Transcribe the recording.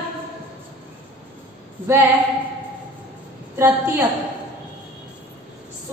व तृतीयक।